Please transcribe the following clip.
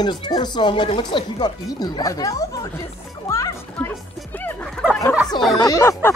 In his torso, I'm like, it looks like he got eaten by the elbow just squashed my skin. I'm sorry.